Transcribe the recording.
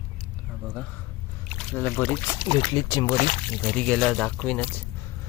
हा बघा, आपल्याला बरीच भेटली चिंबोरी. घरी गेल्यावर दाखवीनच.